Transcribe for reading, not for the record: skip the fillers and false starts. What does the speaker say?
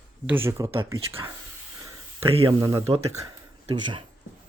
Дуже крута пічка. Приємна на дотик. Дуже.